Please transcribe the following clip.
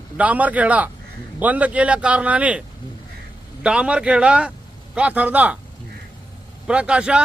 डामरखेडा बंद केल्या कारणाने डामरखेडा काथर्दा प्रकाशा.